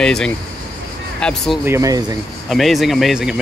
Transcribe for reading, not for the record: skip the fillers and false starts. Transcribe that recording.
Amazing. Absolutely amazing. Amazing, amazing, amazing.